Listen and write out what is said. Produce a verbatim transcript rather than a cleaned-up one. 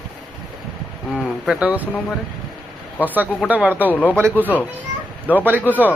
పెట్ట కూర్చున్నావు మరి. వస్తా కూకుంటే పడతావు. లోపలికి కూసో, లోపలికి కూసో.